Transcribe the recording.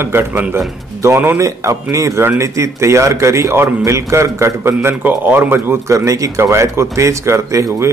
गठबंधन। दोनों ने अपनी रणनीति तैयार करी और मिलकर गठबंधन को और मजबूत करने की कवायद को तेज करते हुए।